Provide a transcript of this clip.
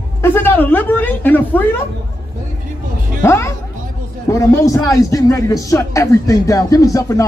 Isn't that a liberty and a freedom? Huh? Well, the Most High is getting ready to shut everything down. Give me Zephaniah.